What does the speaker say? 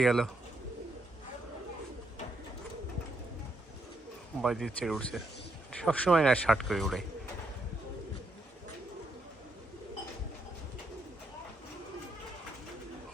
গেল, বাজিয়ে ছেড়ে উঠছে। সবসময় না শার্ট করে উড়ে।